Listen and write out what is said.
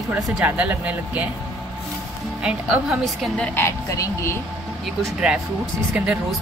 थोड़ा सा ज़्यादा लगने लग गया है। एंड अब हम इसके अंदर ऐड करेंगे ये कुछ ड्राई फ्रूट्स। इसके अंदर रोज़।